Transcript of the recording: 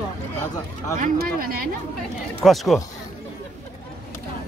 कसको?